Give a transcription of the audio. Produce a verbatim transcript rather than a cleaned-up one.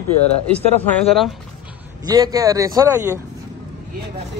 Pair है। इस तरफ आए ज़रा, ये क्या रेसर है ये? ये वैसे।